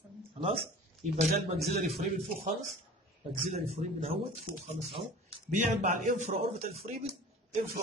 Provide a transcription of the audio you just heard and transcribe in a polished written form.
خلاص؟ يبقى ده ال maxillary foramen فوق خالص، maxillary foramen اهوت فوق خالص اهو، بيعمل مع ال infraorbital foramen. Infra.